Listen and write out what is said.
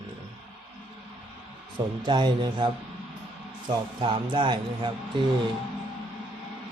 สนใจนะครับ สอบถามได้นะครับที่